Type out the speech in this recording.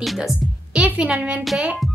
Y finalmente,